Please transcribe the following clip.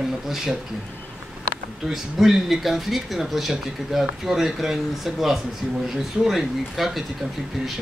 На площадке. То есть были ли конфликты на площадке, когда актеры крайне не согласны с его режиссурой, и как эти конфликты решались?